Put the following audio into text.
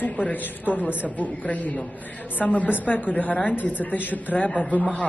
Всупереч вторглася в Україну. Саме безпекові гарантії – це те, що треба вимагати.